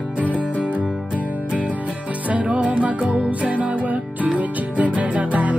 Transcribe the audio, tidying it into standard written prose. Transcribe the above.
I set all my goals and I worked to achieve them in a matter.